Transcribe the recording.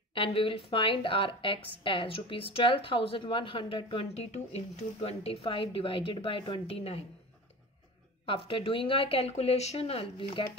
And we will find our x as rupees 12,122 into 25 divided by 29. After doing our calculation, I will get